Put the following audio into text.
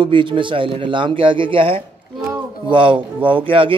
बीच में साइलेंट है। लाम के आगे क्या है? वाओ। वाओ के आगे।